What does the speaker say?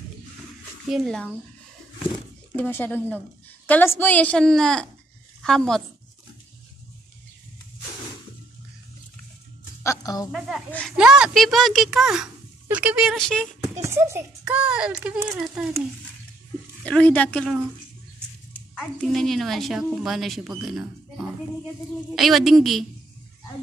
Yun lang. Hindi masyadong hinog. Kalas boy, siya na hamot. Uh-oh. La, في باقي ka. الكبيرة شي. Ka, الكبيرة tani. روحي داخل روح. Tingnan niyo naman siya kung paano siya pag ano. Oh. Ay, wadinggi.